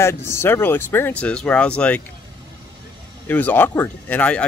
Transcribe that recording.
Had several experiences where I was like, it was awkward, and I